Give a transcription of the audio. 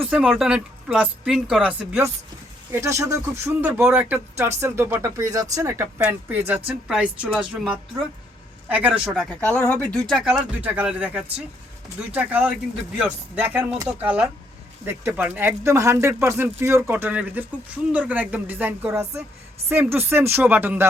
Same alternate plus print করা আছে viewers. এটার সাথে খুব সুন্দর বড় একটা টার্সেল দোপাট্টা পেয়ে যাচ্ছেন, একটা প্যান্ট পেয়ে যাচ্ছেন। প্রাইস চলে আসবে মাত্র 1100 টাকা। কালার হবে দুইটা কালার, দুইটা কালারে দেখাচ্ছি। দুইটা কালার কিন্তু ভিউয়ার্স দেখার মতো কালার দেখতে পারেন, একদম 100% পিওর কটনের ভিতরে খুব সুন্দর করে একদম ডিজাইন করা আছে, same to same show button দেওয়া।